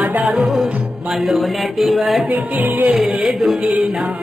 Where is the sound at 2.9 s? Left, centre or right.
Centre.